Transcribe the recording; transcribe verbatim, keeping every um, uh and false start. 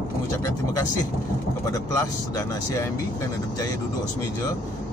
Mengucapkan terima kasih kepada Plus dan C I M B kerana berjaya duduk semeja.